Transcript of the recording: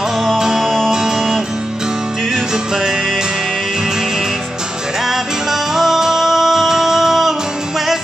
Home to the place that I belong. West.